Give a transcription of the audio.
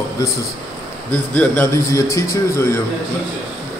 Now these are your teachers or your? Yeah, teachers.